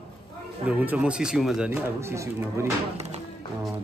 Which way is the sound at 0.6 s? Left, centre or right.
Centre.